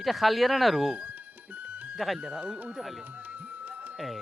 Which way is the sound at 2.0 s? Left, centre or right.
Centre.